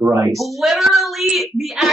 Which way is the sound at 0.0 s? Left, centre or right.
Right.